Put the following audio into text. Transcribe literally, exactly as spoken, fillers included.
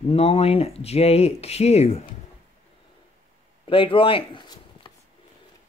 nine J Q. Blade right.